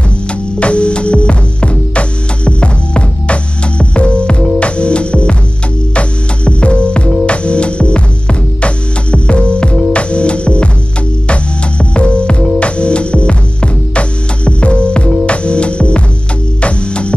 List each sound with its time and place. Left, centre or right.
0.6 s music: left
11.8 s music: left